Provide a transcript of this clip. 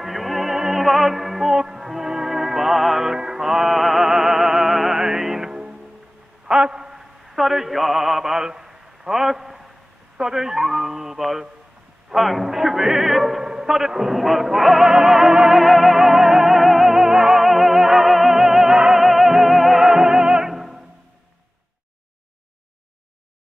Jubal och Tubal Kain. Pass, sade Jabal, pass, sade Jubal, pang kvet, sade Tubal Kain.